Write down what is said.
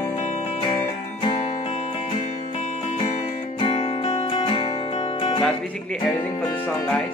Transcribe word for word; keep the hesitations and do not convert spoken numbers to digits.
That's basically everything for the song, guys.